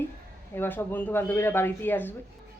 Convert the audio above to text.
এবার সব বন্ধু বান্ধবীরা বাড়িতেই আসবে।